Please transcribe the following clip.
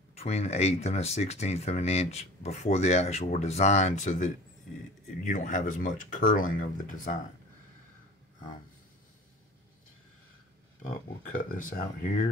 Between an eighth and a 16th of an inch before the actual design so that you don't have as much curling of the design. But we'll cut this out here.